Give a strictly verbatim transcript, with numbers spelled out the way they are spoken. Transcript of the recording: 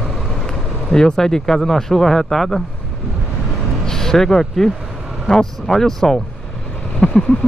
E eu saí de casa numa chuva retada. Chego aqui, olha o sol.